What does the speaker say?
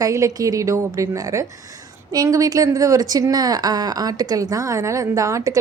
கையில் கீறிடும் அப்படின்னாரு. எங்கள் வீட்டில் இருந்தது ஒரு சின்ன ஆட்டுக்கல் தான். அதனால் இந்த ஆட்டுக்கல்.